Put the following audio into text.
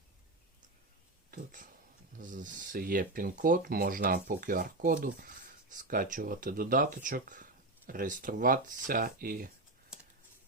Тут є пін-код, можна по QR-коду скачувати додаточок, реєструватися і.